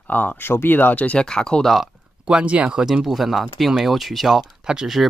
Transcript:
手臂的这些卡扣的关键合金部分呢，并没有取消，它只是。